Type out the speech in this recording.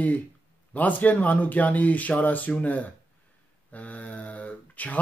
Վազգեն Մանուկյանի շարասյունը։